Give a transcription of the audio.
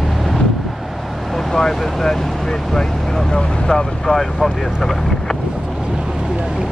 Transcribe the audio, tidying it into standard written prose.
All drivers, just to reiterate, do not go on the starboard side of Hondius, over.